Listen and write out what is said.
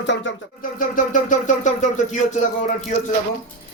চালো চালো চালো চালো চালো চালো চালো চালো চালো চালো। কি হচ্ছে দেখো, ওনার কি হচ্ছে দেখো।